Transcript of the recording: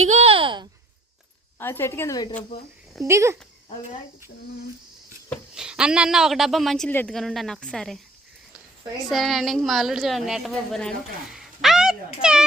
దిగు. ఆ చెట్టు కింద పెట్టిరప్పు. దిగు. అన్న అన్న ఒక డబ్బా మంచిది తెద్దుకొని ఉండను ఒకసారి. సరేనండి, ఇంక మా అల్లుడు చూడండి ఎట్ట బొబ్బనాడు.